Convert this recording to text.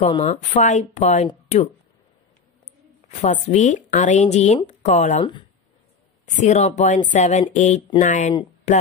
5.2. First we arrange in column 0.789.